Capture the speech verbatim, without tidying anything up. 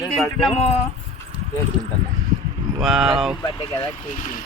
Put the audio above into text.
తింటున్నాము. కేక్ తింటున్నా. Wow. Birthday కదా, కేక్.